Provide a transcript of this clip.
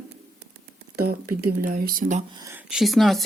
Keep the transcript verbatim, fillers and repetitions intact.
Так, піддивляюся, да. шістнадцять.